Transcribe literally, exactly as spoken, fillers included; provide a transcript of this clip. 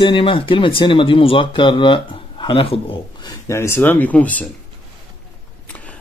Cinéma، كلمة سينما دي مذكر، هناخد au، يعني سيبان بيكون في السينما.